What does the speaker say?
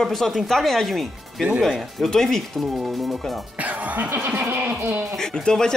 A pessoa tentar ganhar de mim, porque não ganha. Eu tô invicto no meu canal. Então vai ser